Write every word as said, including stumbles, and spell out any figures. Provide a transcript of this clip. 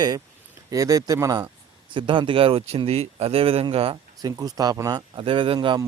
ఏదైతే మన సిద్ధాంతి గారు వచ్చింది, అదేవిధంగా శంకుస్థాపన, అదేవిధంగా.